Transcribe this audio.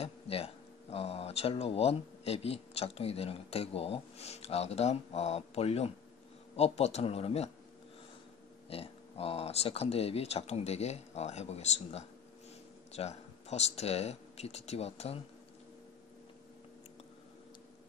예, 젤로 1 앱이 작동이 되고 그 다음 volume up 버튼을 누르면 예, second 앱이 작동되게 해보겠습니다. 자, first 앱 PTT 버튼.